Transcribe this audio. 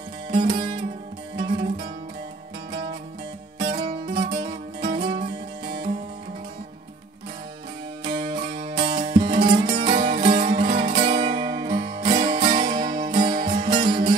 (no speech)